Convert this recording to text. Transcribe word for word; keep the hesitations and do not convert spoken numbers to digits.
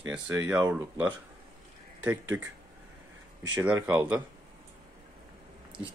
Yavruluklar, tek tük bir şeyler kaldı.